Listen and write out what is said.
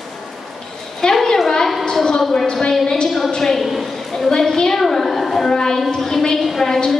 Harry arrived to Hogwarts by a magical train, and when he arrived, he made friends with